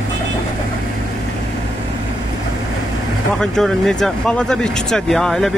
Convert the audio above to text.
Baxın görün necə balaca bir küçədir ha, elə bir.